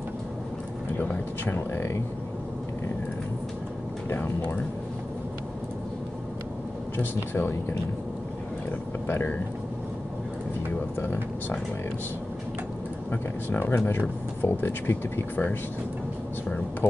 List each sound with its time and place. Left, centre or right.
0.9 s speech: left
7.0 s speech: left
9.0 s speech: left
11.0 s speech: left
13.1 s speech: left